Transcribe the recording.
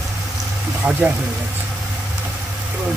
ভাজা হয়ে গেছে। এবার।